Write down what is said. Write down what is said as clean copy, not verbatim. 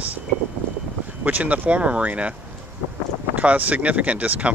Which in the former marina caused significant discomfort.